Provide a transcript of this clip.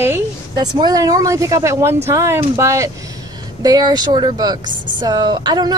That's more than I normally pick up at one time, but they are shorter books, so I don't know.